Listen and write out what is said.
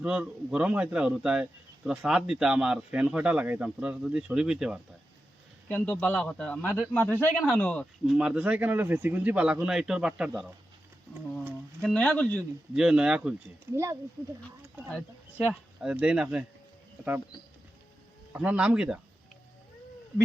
তোর গরম খাইতরা হরু তাই তোরা সাথ দিতাম আর ফ্যান কয়টা লাগাইতাম, তোরা যদি শরীর হইতে পারতাই। কেন তো বালা কথা, মাদ্রাসা কেন হানোর? মাদ্রাসায় কেন হলো ফেঞ্চুগঞ্জি বালাকুনা ইটর বাট্টার দ্বারা। ও, কেন নয়া করছো নি? যে নয়া খুলছি। আচ্ছা। আচ্ছা, দেন আপনি এটা। আপনার নাম কিটা?